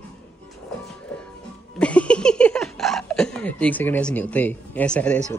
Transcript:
एक सेकंड, ऐसे नहीं होते, ऐसा ऐसे।